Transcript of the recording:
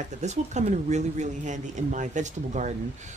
That this will come in really, really handy in my vegetable garden.